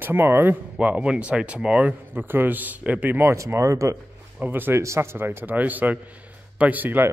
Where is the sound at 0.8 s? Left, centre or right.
Right.